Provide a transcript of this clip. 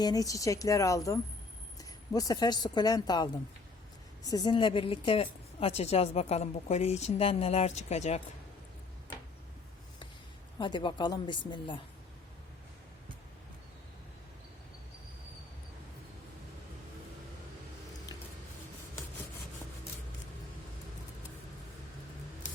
Yeni çiçekler aldım. Bu sefer sukulent aldım. Sizinle birlikte açacağız bakalım bu koli içinden neler çıkacak. Hadi bakalım, bismillah.